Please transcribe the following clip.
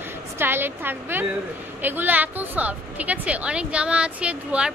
স্টাইলের থাকবে। এগুলো এত সফট, ঠিক আছে? অনেক জামা আছে ধোয়ার।